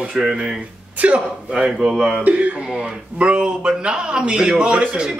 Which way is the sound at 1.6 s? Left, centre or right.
Centre.